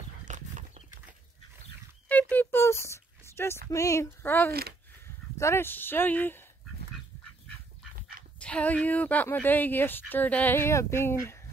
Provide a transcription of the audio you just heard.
Hey peoples, it's just me, Robin. Thought I'd show you, tell you about my day yesterday of being